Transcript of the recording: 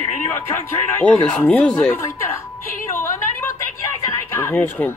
All this music. And heroes can't.